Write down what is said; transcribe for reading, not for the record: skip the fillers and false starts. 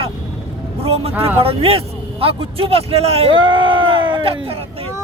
गृहमंत्री फडणवीस हा गुच्चू बसलेला आहे, अटक करत नाही.